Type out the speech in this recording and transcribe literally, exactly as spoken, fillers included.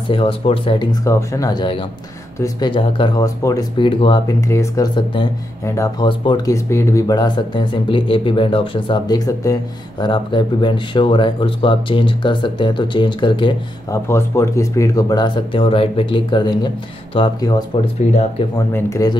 से hotspot settings का option आ जाएगा। तो इस पे जाकर हॉटस्पॉट स्पीड को आप इंक्रीज़ कर सकते हैं एंड आप हॉटस्पॉट की स्पीड भी बढ़ा सकते हैं। Simply A P band options आप देख सकते हैं। अगर आपका AP band show हो रहा है और उसको आप चेंज कर सकते हैं तो चेंज करके आप हॉटस्पॉट की स्पीड को बढ़ा सकते हैं और राइट पे क्लिक कर देंगे तो आपकी हॉटस्पॉट स्पीड आपके फ़ोन में इंक्रीज़।